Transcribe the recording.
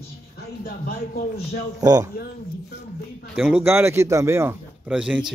Ainda vai com o gel Ó, tem um lugar aqui também, ó, pra gente.